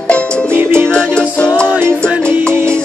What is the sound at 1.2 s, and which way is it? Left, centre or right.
Music, centre.